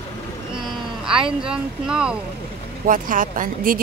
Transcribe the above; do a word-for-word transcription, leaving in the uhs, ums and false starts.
Mm, I don't know. What happened? Did